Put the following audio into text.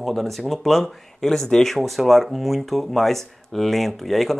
Rodando em segundo plano, eles deixam o celular muito mais lento. E aí quando